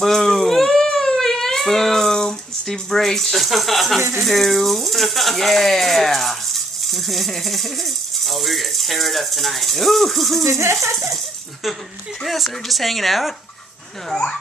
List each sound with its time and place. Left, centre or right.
0.0 s baby cry: centre
4.2 s speech: centre
10.4 s speech: right
12.2 s speech: centre